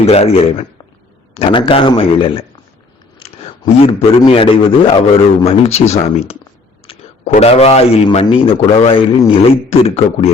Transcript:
இறைவன். தனக்காக மகிழல. உயிர் பெருமை அடைவது அவர் மகிழ்ச்சி சுவாமிக்கு. குடவாயில் மன்னி, இந்த குடவாயிலில் நிலைத்து இருக்கக்கூடிய.